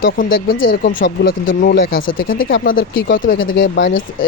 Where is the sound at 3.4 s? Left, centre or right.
Left.